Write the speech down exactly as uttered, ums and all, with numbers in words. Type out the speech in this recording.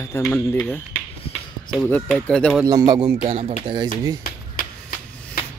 मंदिर है, सब उधर पैक करते हैं, बहुत लंबा घूम के आना पड़ता है गाइस अभी।